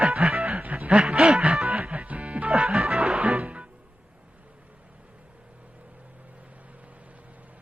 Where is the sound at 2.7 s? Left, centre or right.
Centre.